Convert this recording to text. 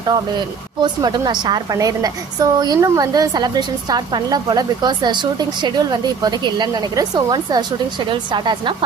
அப்படி போஸ்ட் மட்டும் நான் ஷேர் பண்ணியிருந்தேன். ஸோ இன்னும் வந்து செலிப்ரேஷன் ஸ்டார்ட் பண்ணல போல, because shooting schedule வந்து இப்போதைக்கு இல்லைன்னு நினைக்கிறேன். So once shooting schedule start ஆச்சுன்னா.